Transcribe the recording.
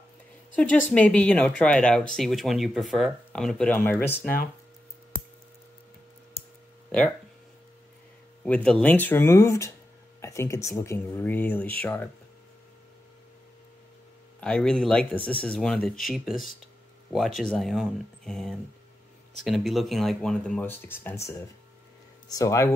So just maybe, you know, try it out, see which one you prefer. I'm going to put it on my wrist now. There. With the links removed, I think it's looking really sharp. I really like this. This is one of the cheapest watches I own, and it's going to be looking like one of the most expensive. So I will